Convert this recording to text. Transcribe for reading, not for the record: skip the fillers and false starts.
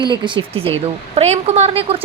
Shift ചെയ്തു. പ്രേംകുമാറിനെ കുറിച്ച്.